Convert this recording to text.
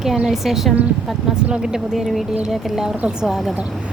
എന്തൊക്കെയാണ് വിശേഷം? പത്മാസ് വ്ലോഗിന്റെ പുതിയൊരു വീഡിയോയിലേക്ക് എല്ലാവർക്കും സ്വാഗതം.